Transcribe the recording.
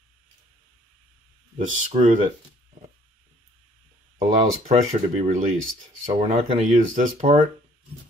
This screw that allows pressure to be released. So we're not going to use this part.